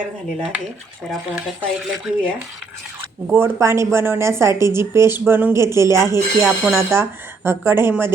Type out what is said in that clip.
झालेला आहे, तर आपण आता साईडला ठेवूया. गोड पाणी बनवण्यासाठी जी पेस्ट बनवून घेतलेली आहे ती आपण आता कढईमध्ये.